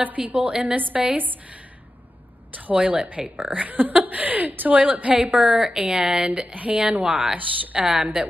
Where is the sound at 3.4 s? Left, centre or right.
Right; by 6.3 s centre.